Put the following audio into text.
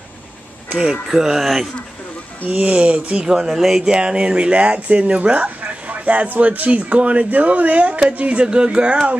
They're good. Yeah, she's gonna lay down and relax in the rug. That's what she's gonna do there, 'cause she's a good girl.